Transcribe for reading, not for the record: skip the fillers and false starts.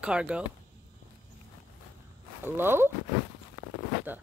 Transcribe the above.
Cargo. Hello? What the?